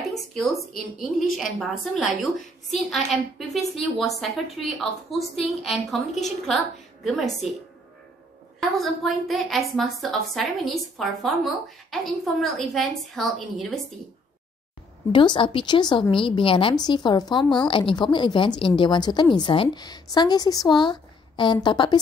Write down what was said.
Skills in English and Bahasa Melayu since I am previously was secretary of Hosting and Communication Club, Gemersik. I was appointed as Master of Ceremonies for formal and informal events held in university. Those are pictures of me being an MC for formal and informal events in Dewan Sultan Mizan, Sanggar Siswa, and Tapak.